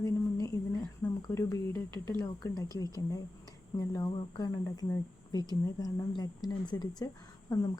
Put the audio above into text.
അതിന് മുന്നേ ഇതിന് നമുക്കൊരു ബീഡ് ഇട്ടിട്ട് ലോക്ക് ഉണ്ടാക്കി വെക്കണ്ടേ. ഞാൻ ലോക്കാണ് ഉണ്ടാക്കി വെക്കുന്നത്, കാരണം ലെങ്ത്തിനനുസരിച്ച് അത് നമുക്ക്.